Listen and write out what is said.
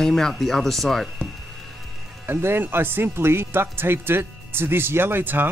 Came out the other side. And then I simply duct taped it to this yellow tongue.